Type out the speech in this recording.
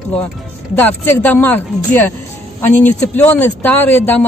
Да, в тех домах, где они не утепленные, старые дома.